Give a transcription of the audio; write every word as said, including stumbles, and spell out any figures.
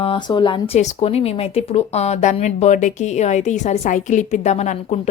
So lunch చేసుకొని మేమైతే ఇప్పుడు ధన్విన్ బర్త్డేకి అయితే ఈసారి సైకిల్ ఇప్పిద్దామని అనుకుంటున్నాం.